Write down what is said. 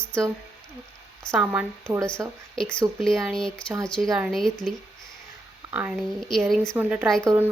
सामान थोडंसं, एक सुपली आणि एक चहाची गाळणी घेतली आणि इयरिंग्स म्हटलं ट्राय करून.